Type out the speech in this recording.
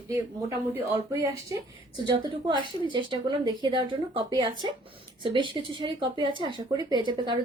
মোটামুটি অল্পই আসছে। সো যতটুকু আসছে আমি চেষ্টা করলাম দেখিয়ে দেওয়ার জন্য। কপি আছে, সো বেশ কিছু শাড়ি কপি আছে, আশা করি পেয়ে যাবে। কারো।